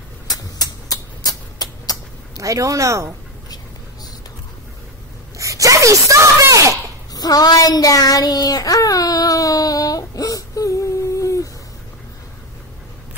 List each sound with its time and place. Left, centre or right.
0.3 s a sound: left
2.3 s speech: right
5.4 s speech: right
7.2 s child singing: left